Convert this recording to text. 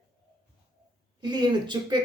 ಇಲ್ಲಿ ಏನು ಚುಕ್ಕೆ.